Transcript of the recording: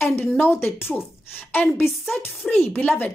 and know the truth and be set free, beloved.